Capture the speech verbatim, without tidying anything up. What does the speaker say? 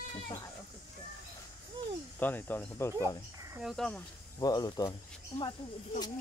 Tole tole, bau tole. Yo toma. Ba lu tole.